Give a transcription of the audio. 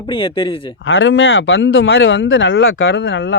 எப்படிங்க தெரிஞ்சிச்சு? அருமையாக பந்து மாதிரி வந்து நல்லா கருது நல்லா.